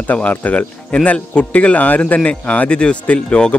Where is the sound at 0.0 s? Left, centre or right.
Left.